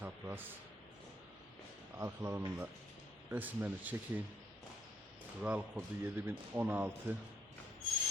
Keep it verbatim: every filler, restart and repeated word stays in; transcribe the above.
Çapraz. Arkalarının da resimlerini çekeyim. R A L kodu yedi bin on altı.